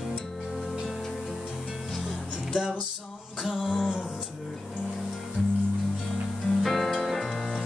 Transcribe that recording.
And that was some comfort.